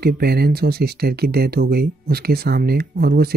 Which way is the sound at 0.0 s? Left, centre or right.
Right.